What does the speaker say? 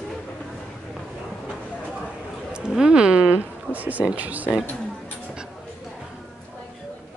This is interesting.